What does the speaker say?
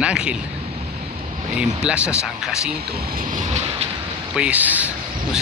Ángel, en Plaza San Jacinto. Pues nos